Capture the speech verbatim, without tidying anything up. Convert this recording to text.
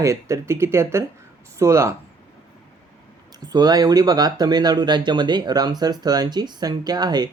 आहेत, तर ती किती आहे? तर सोळा. सोळा एवढी बघा तमिळनाडू राज्यामध्ये रामसर स्थळांची संख्या आहे.